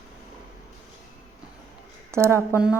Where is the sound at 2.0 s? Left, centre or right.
Centre.